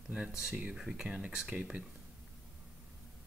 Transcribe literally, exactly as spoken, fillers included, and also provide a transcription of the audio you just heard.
Let's see if we can escape it.